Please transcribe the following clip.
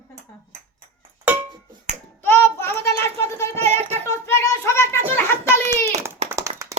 তো আমাদের লাস্ট প্রতিযোগিতায় একটা টোস্ট পেয়ে গেল, সবাই একটা জোরে হাততালি।